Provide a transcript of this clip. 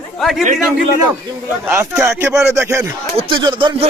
আজকে একেবারে দেখেন উত্তেজনা, ধরেন।